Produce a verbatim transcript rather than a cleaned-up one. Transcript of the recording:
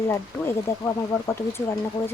লাড্ডু। একে দেখো আমার বর কত কিছু রান্না করেছে।